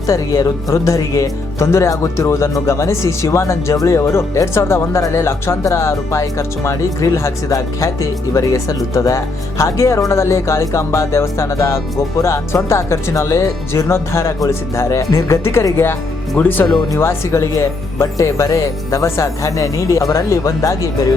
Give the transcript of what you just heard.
ವೃದ್ಧರಿಗೆ ತೊಂದರೆ ಆಗುತ್ತಿರುವುದನ್ನು ಗಮನಿಸಿ ಶಿವಾನಂದ್ ಜವಳಿ ಅವರು 2001ರಲ್ಲಿ ಲಕ್ಷಾಂತರ ರೂಪಾಯಿ ಖರ್ಚು ಮಾಡಿ ಗ್ರಿಲ್ ಹಾಕಿಸಿದ ಖ್ಯಾತಿ ಇವರಿಗೆ ಸಲ್ಲುತ್ತದೆ. ಹಾಗೆಯೇ ರೋಣದಲ್ಲಿ ಕಾಳಿಕಾಂಬ ದೇವಸ್ಥಾನದ ಗೋಪುರ ಸ್ವಂತ ಖರ್ಚಿನಲ್ಲೇ ಜೀರ್ಣೋದ್ಧಾರಗೊಳಿಸಿದ್ದಾರೆ. ನಿರ್ಗತಿಕರಿಗೆ ಗುಡಿಸಲು, ನಿವಾಸಿಗಳಿಗೆ ಬಟ್ಟೆ, ಬರೆ, ದವಸ ಧಾನ್ಯ ನೀಡಿ ಅವರಲ್ಲಿ ಒಂದಾಗಿ.